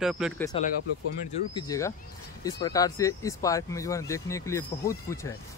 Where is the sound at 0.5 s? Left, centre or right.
Left.